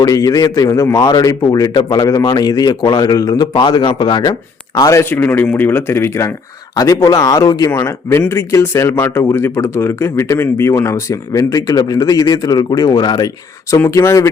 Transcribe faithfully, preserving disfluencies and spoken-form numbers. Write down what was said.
இதயத்தை வந்து மாரடைப்பு உள்ளிட்ட பலவிதமான இதய கோளாறுகளிலிருந்து பாதுகாப்பதாக ஆராய்ச்சிகளினுடைய முடிவில் தெரிவிக்கிறாங்க. அதே போல் ஆரோக்கியமான வென்ட்ரிக்கிள் செயல்பாட்டை உறுதிப்படுத்துவதற்கு vitamin B one அவசியம். வென்ட்ரிக்கிள் அப்படின்றது இதயத்தில் இருக்கக்கூடிய ஒரு அறை. ஸோ முக்கியமாக.